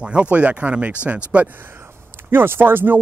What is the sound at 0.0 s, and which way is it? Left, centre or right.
Speech, right.